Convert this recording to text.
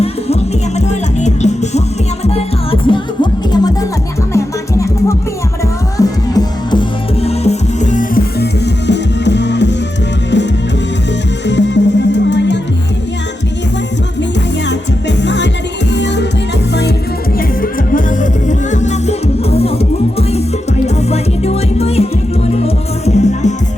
พกเมียมาด้วยเหรอเนี่ยพกเมียมาด้วยเหรอเธอพกเมียมาด้วยเหรอเนี่ยเอาแม่มาแค่เนี้ยพกเมียมาด้วย อย่างนี้อยากมีไว้ครอบเมียอยากจะเป็นไม้ละเดียวไปนักไปด้วยจะพาไปทางละขึ้นเขาลงห้วยไปเอาไปด้วยไม่เคยกลัวด้วยละ